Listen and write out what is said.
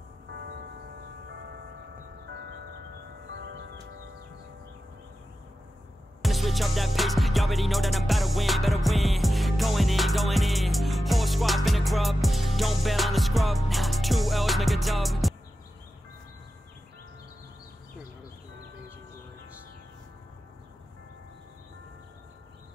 Switch up that pace, you already know that I'm about to win, better win. Going in, going in. Whole squad finna grub. Don't bail on the scrub. Two L's make a dub. Another from The Amazing Grace.